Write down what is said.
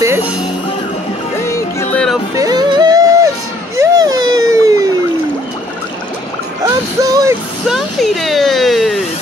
Fish. Thank you, little fish. Yay! I'm so excited.